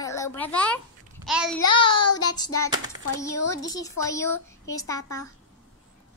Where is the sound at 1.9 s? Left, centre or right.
Left.